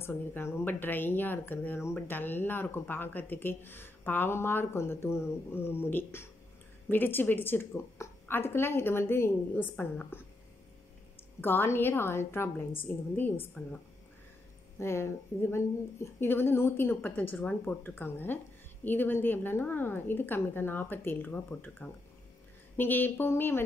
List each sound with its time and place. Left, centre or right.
0.0 s a woman's voice: left
11.4 s speech: left
14.8 s a woman's voice: left